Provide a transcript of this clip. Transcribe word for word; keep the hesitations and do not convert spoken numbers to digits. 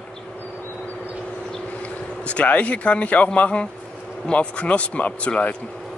Das Gleiche kann ich auch machen, um auf Knospen abzuleiten.